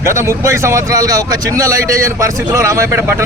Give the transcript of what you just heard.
గత 30 సంవత్సరాలుగా ఒక చిన్న లైట్ వేయని పరిస్థితిలో రామాయంపేట పట్టణం.